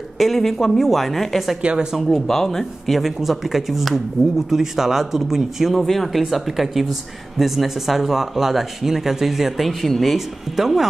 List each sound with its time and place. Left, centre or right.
0.2 s speech: centre
1.6 s speech: centre
2.0 s speech: centre